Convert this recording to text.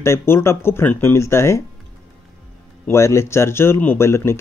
Type port आपको front में मिलता है। Wireless charger, mobile रखने के।